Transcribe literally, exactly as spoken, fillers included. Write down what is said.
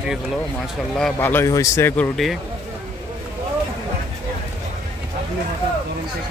হলো মাশাআল্লাহ, ভালোই হয়েছে গরুটি।